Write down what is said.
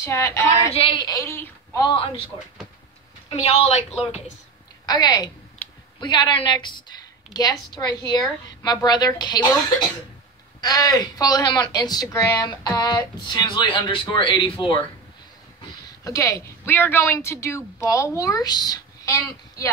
Chat Connor J80, all underscore. I mean, all like lowercase. Okay, we got our next guest right here, my brother Caleb. Hey! Follow him on Instagram at Tinsley_84. Okay, we are going to do Ball Wars. And yeah.